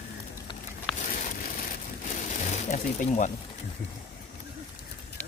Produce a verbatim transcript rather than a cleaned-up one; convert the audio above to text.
ស៊ីពេញមាត់។